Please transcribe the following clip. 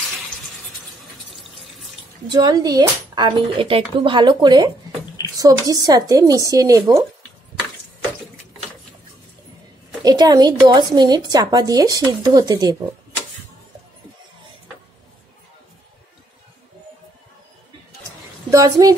জল দিয়ে আমি এটা একটু ভালো করে সবজির সাথে মিশিয়ে নেব। এটা আমি 10 মিনিট চাপা দিয়ে সিদ্ধ হতে দেব। 10 মিনিট।